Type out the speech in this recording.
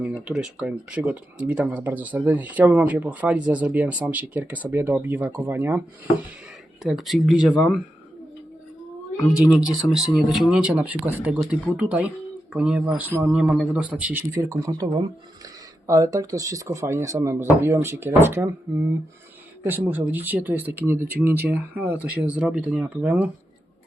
Natury, szukając przygód. Witam Was bardzo serdecznie. Chciałbym Wam się pochwalić, że zrobiłem sam siekierkę sobie do biwakowania. To jak przybliżę Wam, gdzie niegdzie są jeszcze niedociągnięcia, na przykład tego typu tutaj, ponieważ no, nie mam jak dostać się szlifierką kątową, ale tak to jest wszystko fajnie, samemu zrobiłem siekiereczkę. Jeszcze muszę, widzicie, tu jest takie niedociągnięcie, ale to się zrobi, to nie ma problemu.